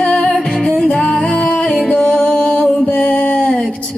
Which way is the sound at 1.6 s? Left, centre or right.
Centre.